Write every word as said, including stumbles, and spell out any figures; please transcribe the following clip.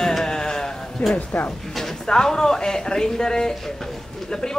Il restauro. Il restauro è rendere, eh, la prima